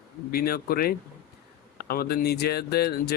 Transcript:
বিনিয়োগ করি। আমাদের নিজেদের যে।